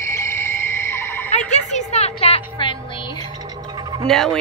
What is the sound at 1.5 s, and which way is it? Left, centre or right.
Music, left.